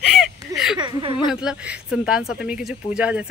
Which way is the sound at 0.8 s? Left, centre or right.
Centre.